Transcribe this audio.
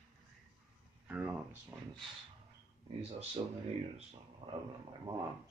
I don't know, these are souvenirs or whatever, my mom.